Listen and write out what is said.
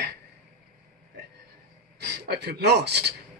I feel lost.